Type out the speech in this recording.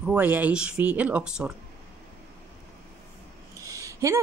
هو يعيش في الأقصر. هنا.